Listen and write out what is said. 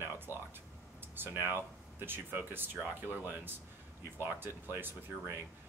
Now it's locked. So now that you've focused your ocular lens, you've locked it in place with your ring.